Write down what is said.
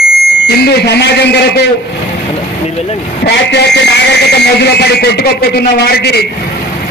హిందూ సమాజం కొరకు పాశ్చాత్య నాగరికత మోజులో పడి కొట్టుకోపోతున్న వారికి.